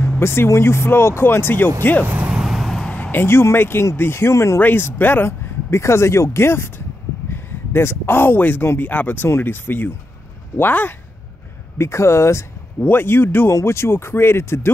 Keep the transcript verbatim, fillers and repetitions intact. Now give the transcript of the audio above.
But see, when you flow according to your gift and you making the human race better because of your gift, there's always gonna be opportunities for you. Why? Because what you do and what you were created to do.